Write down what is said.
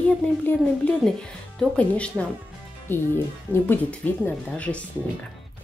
Бледный, бледный, бледный, то, конечно, и не будет видно даже снега.